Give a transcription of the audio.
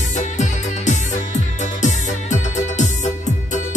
(no speech)